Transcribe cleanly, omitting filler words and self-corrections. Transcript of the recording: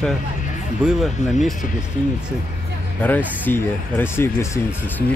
Было на месте гостиницы «Россия». «Россия» гостиницы.